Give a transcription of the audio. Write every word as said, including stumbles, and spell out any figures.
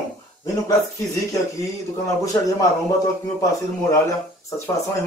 Vem no Classic Physique aqui do canal Bruxaria Maromba, tô aqui com meu parceiro Muralha. Satisfação, irmão.